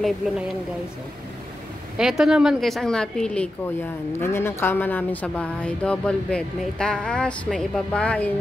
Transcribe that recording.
Kulay blue na yan, guys. Oh. Ito naman, guys, ang napili ko. Yan. Ganyan ang kama namin sa bahay. Double bed. May itaas, may ibaba.